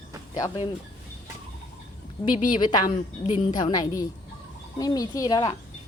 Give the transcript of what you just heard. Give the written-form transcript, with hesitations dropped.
จะเอาไป บีบีไปตามดินแถวไหนดี ไม่มีที่แล้วล่ะ